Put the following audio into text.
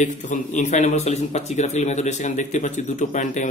যখন infinite number solution পাচ্ছি graphical মেথডে, সেখানে দেখতে পাচ্ছি দুটো পয়েন্টে।